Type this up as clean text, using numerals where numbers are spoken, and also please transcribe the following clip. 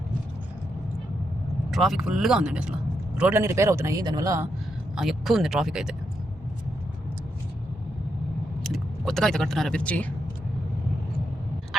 Traffic ఫుల్గా ఉందండి అసలు. రోడ్లన్నీ రిపేర్ అవుతున్నాయి, దానివల్ల ఎక్కువ ఉంది ట్రాఫిక్ అయితే. ఇది కొత్తగా అయితే కడుతున్నారు బ్రిడ్జి.